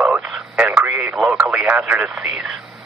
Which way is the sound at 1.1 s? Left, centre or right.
Centre.